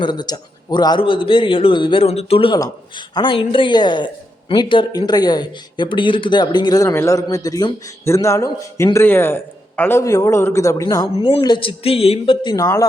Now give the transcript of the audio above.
இருந்துச்சாம். ஒரு 60 பேர் 70 பேர் வந்து தொழுகலாம். ஆனால் இன்றைய மீட்டர் இன்றைய எப்படி இருக்குது அப்படிங்கிறது நம்ம எல்லாருக்குமே தெரியும். இருந்தாலும் இன்றைய அளவு எவ்வளோ இருக்குது அப்படின்னா 3,84,000.